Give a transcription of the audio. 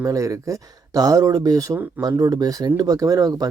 மேலே இருக்குது. தார் ரோடு பேஸும் மண் ரோடு பேஸ் ரெண்டு பக்கமே நமக்கு.